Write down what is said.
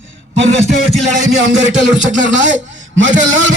पण रस्त्यावरची लढाई मी आमदार एकटा लढू शकणार नाही. माझ्या लाल.